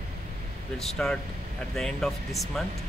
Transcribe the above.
Will start at the end of this month.